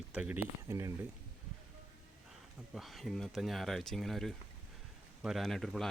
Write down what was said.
തകിടി തന്നെയുണ്ട്. അപ്പോൾ ഇന്നത്തെ ഞായറാഴ്ച ഇങ്ങനെ ഒരു വരാനായിട്ടൊരു പ്ലാൻ.